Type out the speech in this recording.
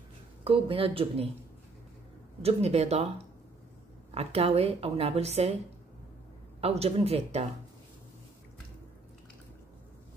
كوب من الجبنة، جبنة بيضاء، عكاوي أو نابلسة أو جبن فيتا.